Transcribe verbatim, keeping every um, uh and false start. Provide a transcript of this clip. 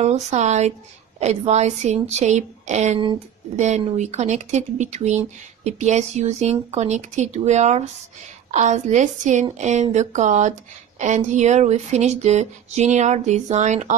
Side advising shape, and then we connected between the pieces using connected wires as listed in the code. And here we finish the general design.